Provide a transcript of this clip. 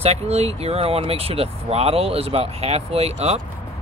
Secondly, you're going to want to make sure the throttle is about halfway up.